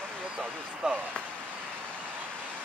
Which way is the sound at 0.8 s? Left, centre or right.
Right.